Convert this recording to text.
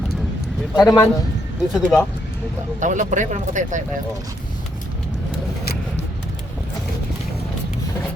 Kaya naman. Dito sa dulo? Tama lang pre, para makatayo tayo. Oo.